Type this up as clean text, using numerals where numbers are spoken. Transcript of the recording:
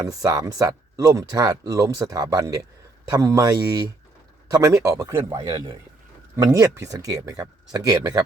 สามสัตว์ ล่มชาติล้มสถาบันเนี่ยทำไม ไม่ออกมาเคลื่อนไหวอะไรเลย มันเงียบผิดสังเกตไหมครับ สังเกตไหมครับ?